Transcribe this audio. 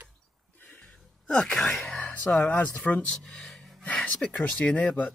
Okay, so as the fronts, it's a bit crusty in here, but